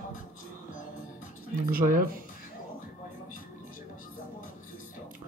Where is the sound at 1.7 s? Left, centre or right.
Right.